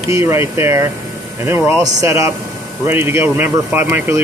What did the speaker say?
Right there, and then we're all set up, ready to go. Remember, 5 microliters.